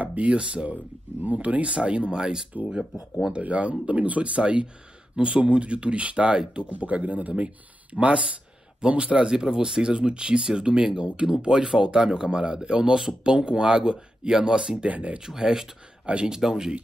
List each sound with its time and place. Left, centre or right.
0.0 s speech: right
2.5 s speech: right
6.7 s speech: right
14.9 s speech: right
15.1 s speech: centre